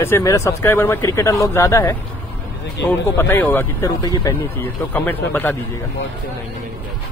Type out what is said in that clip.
वैसे मेरे सब्सक्राइबर में क्रिकेटर लोग ज़्यादा है तो उनको पता ही होगा कितने रुपए की पहननी चाहिए, तो कमेंट्स में बता दीजिएगा।